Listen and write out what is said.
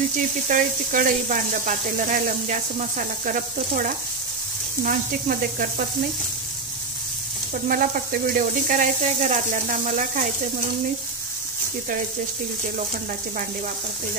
पितळेची कढई, भांडं पातेलं राहिलं म्हणजे असं मसाला करपतो थोडा, नॉनस्टिकमध्ये करपत नाही. पण मला फक्त व्हिडिओ नाही करायचा आहे, घरातल्यांना मला खायचं आहे म्हणून मी पितळेचे, स्टीलचे, लोखंडाचे भांडे वापरते.